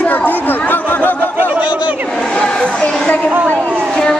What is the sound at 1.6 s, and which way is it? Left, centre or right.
Speech, right.